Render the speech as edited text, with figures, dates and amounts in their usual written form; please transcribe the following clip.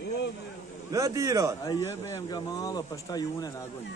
Ne diraj. A jebem ga malo, pa šta june nagoni.